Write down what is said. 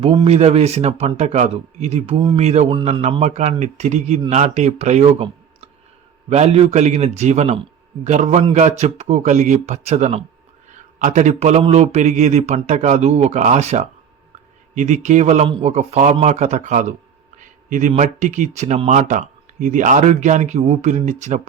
భూమి మీద వేసిన పంట కాదు, ఇది భూమి మీద ఉన్న నమ్మకాన్ని తిరిగి నాటే ప్రయోగం. వాల్యూ కలిగిన జీవనం, గర్వంగా చెప్పుకోగలిగే పచ్చదనం. అతడి పొలంలో పెరిగేది పంట కాదు, ఒక ఆశ. ఇది కేవలం ఒక ఫార్మా కథ కాదు. ఇది మట్టికి ఇచ్చిన మాట. ఇది ఆరోగ్యానికి ఊపిరినిచ్చిన.